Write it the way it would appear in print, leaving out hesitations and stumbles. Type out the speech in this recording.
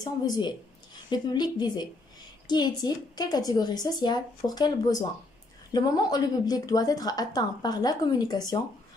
Visuelle. Le public visé. Qui est-il? Quelle catégorie sociale? Pour quel besoin? Le moment où le public doit être atteint par la communication.